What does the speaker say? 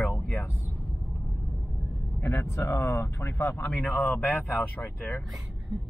Yes. And that's 25, I mean, bathhouse right there.